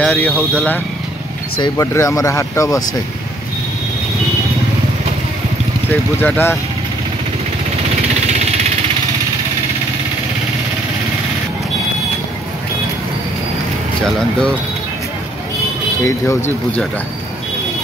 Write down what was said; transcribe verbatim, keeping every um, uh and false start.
ତିଆରି ହେଉଥିଲା, ସେଇପଟରେ ଆମର ହାଟ ବସେ। ସେଇ ପୂଜାଟା ଚାଲନ୍ତୁ, ଏଇଠି ହେଉଛି ପୂଜାଟା।